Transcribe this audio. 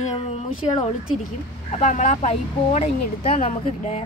മൂഷികൾ ഒളിച്ചിരിക്കും. അപ്പോൾ നമ്മൾ ആ പൈപ്പോടെ ഇങ്ങ് എടുത്താൽ നമുക്ക്.